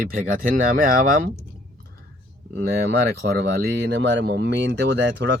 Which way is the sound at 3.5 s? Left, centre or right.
Right.